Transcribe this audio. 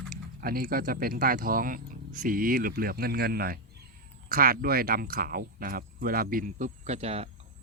อันนี้ก็จะเป็นใต้ท้องสีเหลือบๆเงินๆหน่อย คาดด้วยดำขาวนะครับ เวลาบินปุ๊บก็จะ